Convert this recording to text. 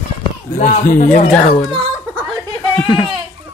ये भी ज़्यादा बोल रहे।